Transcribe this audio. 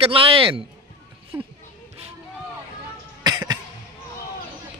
Ikut main.